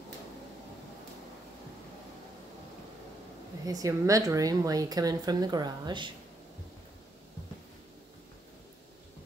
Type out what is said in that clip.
Here's your mudroom where you come in from the garage.